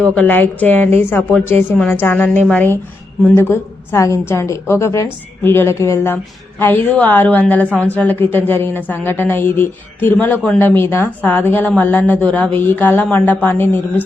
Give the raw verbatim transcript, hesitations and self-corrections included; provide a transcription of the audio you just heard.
ఒక లైక్ చేయండి, సపోర్ట్ చేసి మన ఛానల్ని మరి ముందుకు సాగించండి. ఓకే ఫ్రెండ్స్, వీడియోలోకి వెళ్దాం. ఐదు ఆరు వందల సంవత్సరాల క్రితం జరిగిన సంఘటన ఇది. తిరుమల కొండ మీద సాదుగల మల్లన్న దొర వెయ్యి కాళ్ళ మండపాన్ని నిర్మిస్తూ.